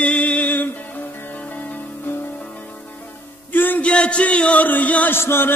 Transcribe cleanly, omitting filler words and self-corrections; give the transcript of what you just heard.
Gün geçiyor yaşlar.